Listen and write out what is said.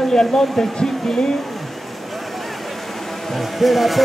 Al Monte Chiquilín. Tercera.